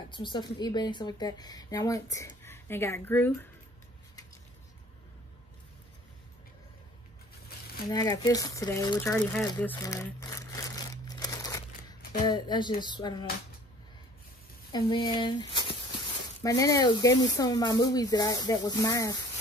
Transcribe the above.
Some stuff from eBay and stuff like that. And I went and got Gru. And then I got this today, which I already had this one. But that's just, I don't know. And then my nana gave me some of my movies that was mine.